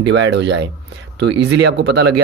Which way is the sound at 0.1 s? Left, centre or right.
Right.